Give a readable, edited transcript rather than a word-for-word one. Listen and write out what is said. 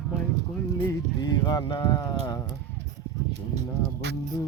আমায় করলি দিওয়ানা, সোনা বন্ধু।